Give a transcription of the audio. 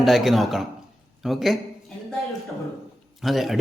ഉണ്ടാക്കി നോക്കണം. ഓക്കെ, എന്തായാലും ഇഷ്ടപ്പെടും. അതെ.